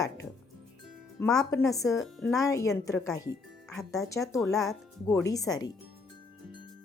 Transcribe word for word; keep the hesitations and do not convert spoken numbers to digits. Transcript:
गाठ. माप नसं ना यंत्र काही, हाताच्या तोलात गोडी सारी.